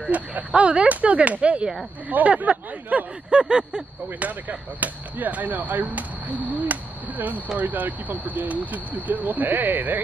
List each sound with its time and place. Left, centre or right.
0.0 s speech: right
3.3 s a sound: centre
4.2 s speech: right